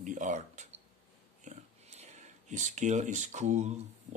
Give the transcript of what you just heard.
The art. Ya. His skill is cool.